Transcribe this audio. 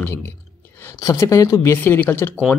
समझेंगे। तो सबसे पहले तो बीएससी एग्रीकल्चर कौन